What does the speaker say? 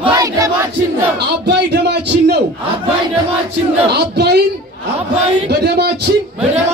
አባይ ደማችን ነው። አባይ ደማችን ነው። አባይ ደማችን ነው። አባይን በደማችን።